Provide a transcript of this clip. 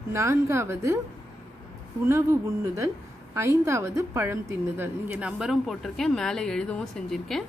நான்காவது உணவு உண்ணுதல், ஐந்தாவது பழம் தின்னுதல். இங்கே நம்பரும் போட்டிருக்கேன், மேலே எழுதவும் செஞ்சுருக்கேன்.